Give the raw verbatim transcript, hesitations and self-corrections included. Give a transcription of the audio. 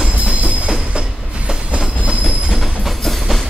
(no speech)